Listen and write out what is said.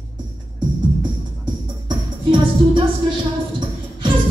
Wie hast du das geschafft? Hast